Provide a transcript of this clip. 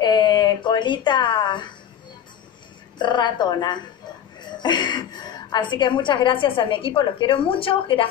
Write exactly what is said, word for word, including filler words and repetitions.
Eh, colita ratona. Así que muchas gracias a mi equipo, los quiero mucho. Gracias.